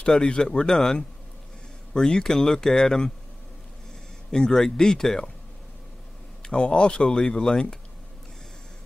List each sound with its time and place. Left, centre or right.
0.0 s speech: centre
4.3 s speech: centre
6.4 s speech: left